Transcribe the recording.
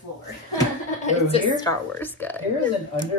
It's a Star Wars gun. Here is an under.